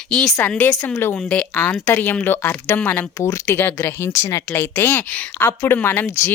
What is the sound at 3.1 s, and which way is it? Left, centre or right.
Speech, left.